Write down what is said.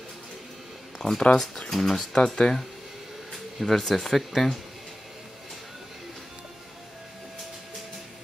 Contrast, luminozitate, diverse efecte.